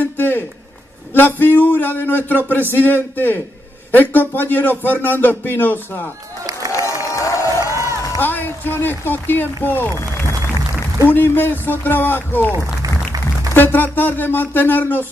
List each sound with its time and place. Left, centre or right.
0.0 s a sound: left
1.1 s music: left
6.9 s crowd: left
8.2 s speech: left
11.1 s music: left
12.5 s a sound: right
13.5 s music: left